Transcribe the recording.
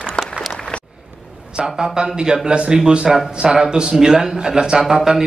Catatan 13.109 adalah catatan.